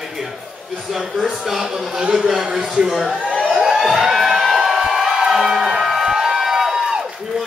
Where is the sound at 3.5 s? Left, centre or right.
Centre.